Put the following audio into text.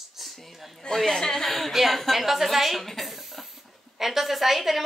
Sí, da miedo. Muy bien. Bien, entonces ahí tenemos.